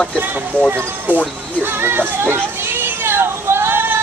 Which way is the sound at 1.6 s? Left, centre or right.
Right.